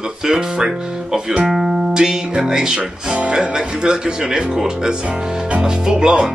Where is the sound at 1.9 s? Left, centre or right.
Centre.